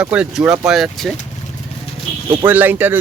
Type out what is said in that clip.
করে জোড়া পাওয়া যাচ্ছে। ওপরের লাইনটা।